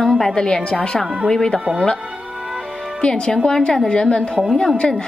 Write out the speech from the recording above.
苍白的脸颊上微微的红了。殿前观战的人们同样震。